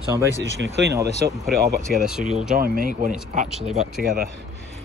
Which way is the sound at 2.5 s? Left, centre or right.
Right.